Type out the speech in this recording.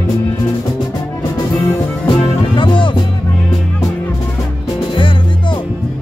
Estamos. Ratito.